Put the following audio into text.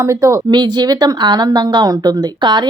మీ జీవితం ఆనందంగా ఉంటుంది.